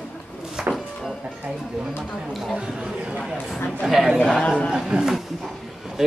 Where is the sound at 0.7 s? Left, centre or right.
Right.